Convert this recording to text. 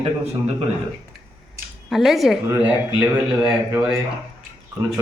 এটা খুব সুন্দর করেছো। ভালো হয়েছে? পুরো এক লেভেল একেবারে কোনো।